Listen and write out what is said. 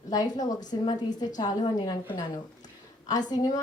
లైఫ్లో ఒక సినిమా తీస్తే చాలు అని నేను అనుకున్నాను. ఆ సినిమా.